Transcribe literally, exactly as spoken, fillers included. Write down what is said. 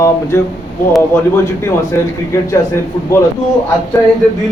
म्हणजे व्हॉलीबॉलची टीम असेल, क्रिकेटची असेल, फुटबॉल, तू आजच्या हे जे दिन.